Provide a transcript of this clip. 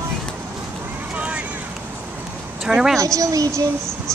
Turn around. Pledge allegiance.